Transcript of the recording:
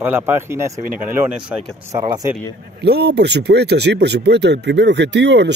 La página, se viene Canelones, hay que cerrar la serie. No, por supuesto, sí, por supuesto. El primer objetivo.